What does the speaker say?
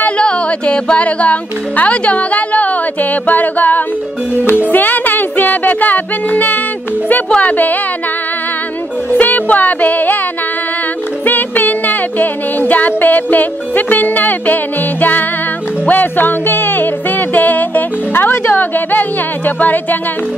Lo che pargong, au jonga lo che pargong. Siena sie be kapinne, si po be yana, si po be yana, si pinne penin ja pepe, si pinne penin ja. We songir sirde, au joge be nye che par jangan.